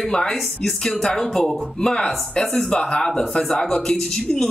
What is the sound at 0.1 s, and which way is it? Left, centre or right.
Speech, centre.